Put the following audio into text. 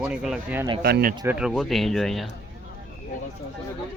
પોણી કલાક થયા ને કાન્ય સ્વેટર ગોતી જો અહીંયા.